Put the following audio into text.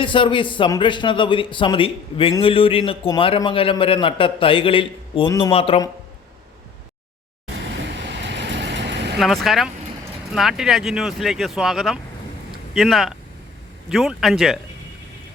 Service സംരക്ഷണ സമിതി വെങ്ങല്ലൂരിൽ നിന്ന് കുമാരമംഗലം വരെ നട്ട തൈകളിൽ ഒന്നു മാത്രം. നമസ്കാരം, നാട്ടുരാജ്യ ന്യൂസിലേക്ക് സ്വാഗതം. ഇന്ന് ജൂൺ 5.